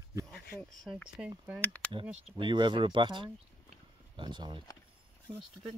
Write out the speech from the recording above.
I think so too, Graham. Yeah. Were you ever a bat? Times. That's all right. Must have been.